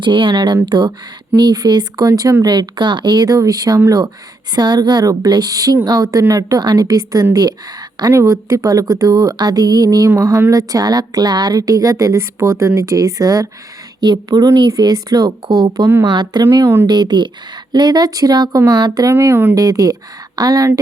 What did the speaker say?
జై అనడంతో, నీ ఫేస్ కొంచెం రెడ్గా ఏదో విషయంలో సార్ గారు బ్లషింగ్ అవుతున్నట్టు అనిపిస్తుంది అని ఒత్తి పలుకుతూ, అది నీ మొహంలో చాలా క్లారిటీగా తెలిసిపోతుంది జై సార్. ఎప్పుడూ నీ ఫేస్లో కోపం మాత్రమే ఉండేది లేదా చిరాకు మాత్రమే ఉండేది. అలాంటి.